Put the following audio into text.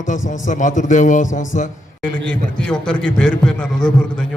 సంస్థ, మాతృదేవ సంస్థ ప్రతి ఒక్కరికి పేరు పేరున హృదయపూర్వక ధన్యవాదాలు.